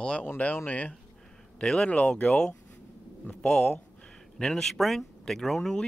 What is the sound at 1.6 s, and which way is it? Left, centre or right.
Speech, centre.